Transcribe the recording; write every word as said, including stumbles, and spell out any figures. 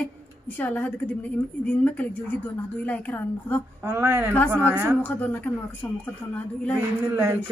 Insha Allah hadda kadibna im- idinma kala jooji doona hadduu Ilaahay ka raali noqdo. Online ay Kaasna waa kasoo noqonayaan. Muuqan doonaa, kana waa kasoo muuqan doonaa hadduu Ilaahay Biidnillahi.